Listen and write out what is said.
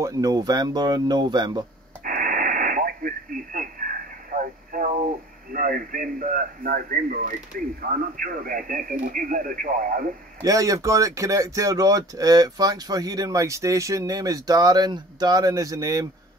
November, November. Mike Whiskey 6, Hotel November, November, I think. I'm not sure about that, but we'll give that a try, over. Yeah, you've got it correct there, Rod. Thanks for hearing my station. Name is Darren. Darren is the name.